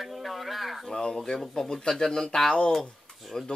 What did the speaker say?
Nora. Oh, huwag kayo magpapunta dyan ng tao.